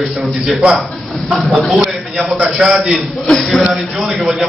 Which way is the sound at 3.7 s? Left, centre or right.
Centre.